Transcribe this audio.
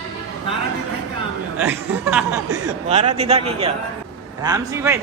મારાથી થાકી ગયા રામસિંહભાઈ.